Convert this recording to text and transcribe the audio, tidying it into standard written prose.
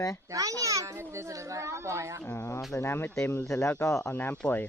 ไหม ปล่อยอ่ะ อ๋อใส่น้ำให้เต็มเสร็จแล้วก็เอาน้ำปล่อย